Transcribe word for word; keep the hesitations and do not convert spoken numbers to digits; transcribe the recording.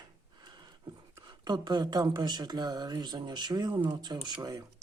Тут там пише для різання швів, ну це в шви.